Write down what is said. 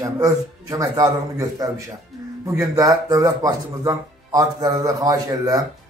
Öz köməkdarlığımı göstərmişəm. Bugün də dövlət başçımızdan artıq dərəcədə xahiş edirəm.